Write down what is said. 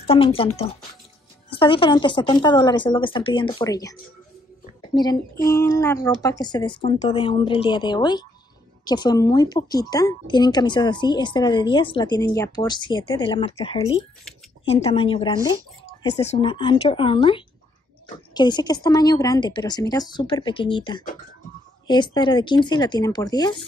Esta me encantó. Está diferente, $70 es lo que están pidiendo por ella. Miren, en la ropa que se descontó de hombre el día de hoy, que fue muy poquita. Tienen camisas así, esta era de 10, la tienen ya por 7 de la marca Hurley, en tamaño grande. Esta es una Under Armour, que dice que es tamaño grande, pero se mira súper pequeñita. Esta era de 15 y la tienen por 10.